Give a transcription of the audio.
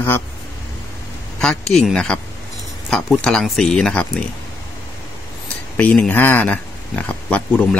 ครับ พระกิ่งนะครับ พระพุทธรังสีนะครับนี่ ปี15นะครับ วัดอุดม